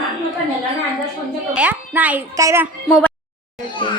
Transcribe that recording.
नाही काय मोबाईल.